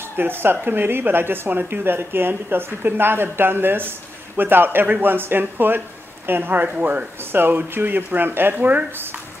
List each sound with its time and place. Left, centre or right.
0.0 s speech: right